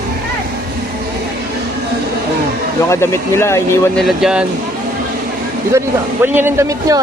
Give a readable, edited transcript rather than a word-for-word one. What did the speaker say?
Yung mga damit nila, iniwan nila dyan. Dito, dito. Kunin niyo ng damit nyo.